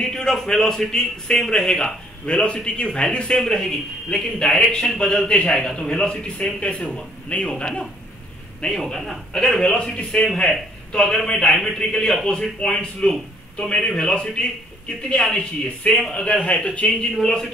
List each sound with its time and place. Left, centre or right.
0.0 s a man's voice: centre
8.6 s a man's voice: centre
15.9 s a man's voice: centre
16.3 s a man's voice: left
16.8 s a man's voice: centre